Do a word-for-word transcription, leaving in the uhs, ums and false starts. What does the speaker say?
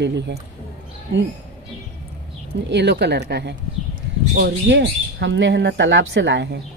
ली है, yellow colour का है। और ये हमने है ना तालाब से लाए हैं।